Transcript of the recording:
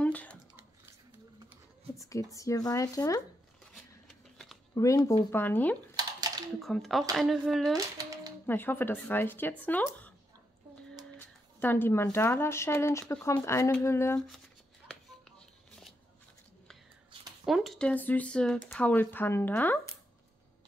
Und jetzt geht's hier weiter. Rainbow Bunny bekommt auch eine Hülle. Na, ich hoffe, das reicht jetzt noch. Dann die Mandala Challenge bekommt eine Hülle. Und der süße Paul Panda.